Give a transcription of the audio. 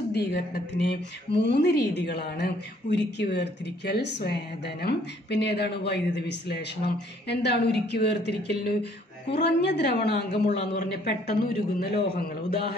ശുദ്ധീകരണത്തിന് 3 രീതികളാണ്: ഉരുക്കി വേർതിരിക്കൽ, സ്വേദനം, പിന്നെ ഏതാണ്? വൈദ്യുത വിശ്ലേഷണം. എന്താണ് ഉരുക്കി വേർതിരിക്കലിന്? കുറഞ്ഞ ദ്രവണാങ്കമുള്ള എന്ന് പറഞ്ഞാൽ പെട്ടെന്ന് ഉരുകുന്ന ലോഹങ്ങൾ.